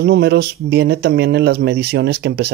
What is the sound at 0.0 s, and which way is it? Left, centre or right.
Speech, right.